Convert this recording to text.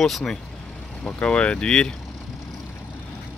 Боковая дверь.